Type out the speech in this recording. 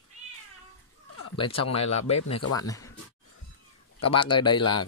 Bên trong này là bếp này các bạn này. Các bác ơi, đây là.